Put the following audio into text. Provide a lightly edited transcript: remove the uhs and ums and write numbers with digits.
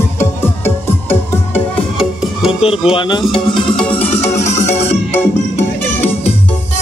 Guntur Buana.